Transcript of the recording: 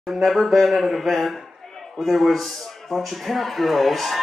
I've never been at an event where there was a bunch of pinup girls.